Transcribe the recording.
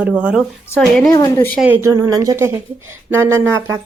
ಅವರು. ಸೊ ಏನೇ ಒಂದು ವಿಷಯ ಇದ್ರೂ ನನ್ನ ಜೊತೆ ಹೇಳಿ, ನಾನು ನನ್ನ.